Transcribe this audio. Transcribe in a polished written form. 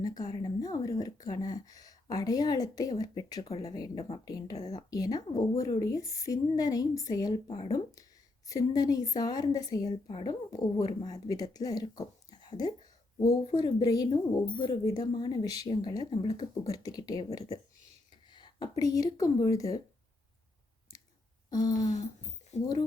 காரணம்னா அவரவருக்கான அடையாளத்தை அவர் பெற்றுக்கொள்ள வேண்டும் அப்படின்றது தான். ஏன்னா ஒவ்வொருடைய சிந்தனையும் செயல்பாடும், சிந்தனை சார்ந்த செயல்பாடும் ஒவ்வொரு விதத்தில் இருக்கும். அதாவது ஒவ்வொரு பிரெயினும் ஒவ்வொரு விதமான விஷயங்களை நம்மளுக்கு புகர்த்திக்கிட்டே வருது. அப்படி இருக்கும் பொழுது ஒரு